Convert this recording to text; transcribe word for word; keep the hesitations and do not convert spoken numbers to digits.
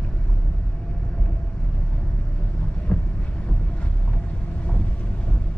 (no speech)